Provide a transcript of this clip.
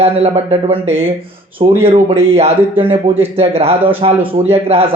నిలబడ్డటువంటి సూర్యరూపుడి ఈ ఆదిత్యుణ్ణి పూజిస్తే గ్రహదోషాలు, సూర్యగ్రహ.